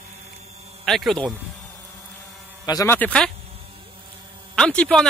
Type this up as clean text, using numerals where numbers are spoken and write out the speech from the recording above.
Avec le drone. Benjamin, t'es prêt? Un petit peu en